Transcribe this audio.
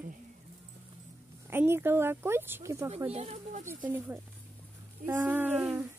Они колокольчики, походу.